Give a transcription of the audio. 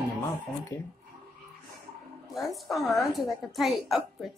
In your mouth, I don't care. That's fine. Just I can tie it up.